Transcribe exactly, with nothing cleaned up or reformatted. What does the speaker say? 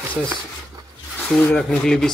ऐसे शूज़ रखने के लिए भी।